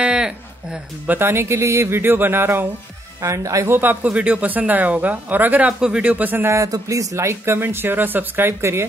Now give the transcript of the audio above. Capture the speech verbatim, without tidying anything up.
मैं बताने के लिए ये वीडियो बना रहा हूँ and I hope आपको वीडियो पसंद आया होगा। और अगर आपको वीडियो पसंद आया तो please like, comment, share और सब्सक्राइब करिए।